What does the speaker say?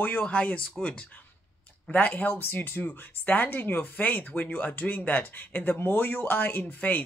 Your highest good. That helps you to stand in your faith when you are doing that. And the more you are in faith,